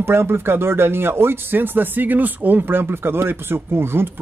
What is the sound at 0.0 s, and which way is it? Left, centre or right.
Speech, right.